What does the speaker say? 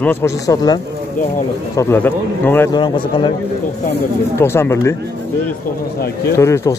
Nima qo'shilsa sotiladi? Sotiladi. Nomer aytib qiziqqanlar? 91 91 498 490.